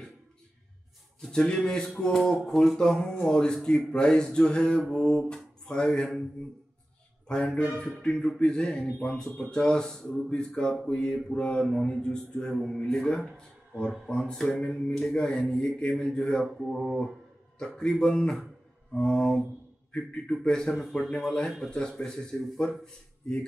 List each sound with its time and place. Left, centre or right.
1.2 s a man's voice: centre
7.3 s a man's voice: centre
19.9 s a man's voice: centre
20.7 s a man's voice: centre
21.1 s a man's voice: centre